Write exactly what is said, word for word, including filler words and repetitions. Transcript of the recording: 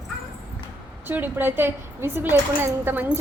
చూడు, ఇప్పుడైతే విసుగు లేకుండా ఎంత మంచి.